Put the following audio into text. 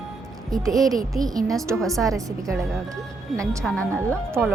ಇದೇ ರೀತಿ ಇನ್ನಷ್ಟು ಹೊಸ ರೆಸಿಪಿಗಳಿಗಾಗಿ ನನ್ನ ಚಾನಲ್ನೆಲ್ಲ ಫಾಲೋ.